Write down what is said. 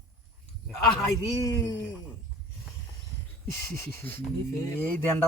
আহাই রে, এই দেনটা।